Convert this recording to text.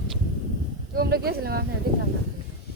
তো আমরা গেছিলাম, আপনারা দেখলাম না।